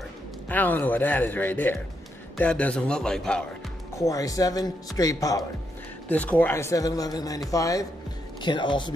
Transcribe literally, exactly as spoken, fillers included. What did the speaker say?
I don't know what that is right there. That doesn't look like power. Core i seven, straight power. This Core i seven eleven ninety-five can also